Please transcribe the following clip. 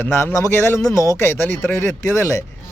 എന്നാൽ നമുക്ക് ഏതായാലും ഒന്ന് നോക്കാം, ഏതായാലും ഇത്രയും ഒരു എത്തിയതല്ലേ.